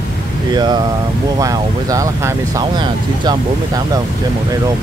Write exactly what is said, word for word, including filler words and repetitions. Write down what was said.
Thì uh, mua vào với giá là hai mươi sáu nghìn chín trăm bốn mươi tám đồng trên một euro.